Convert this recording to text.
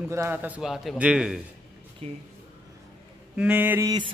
गुनगुना रहा था सुबह आते वक्त। जी। कि मेरी।